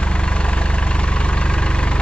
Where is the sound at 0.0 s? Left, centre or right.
Left.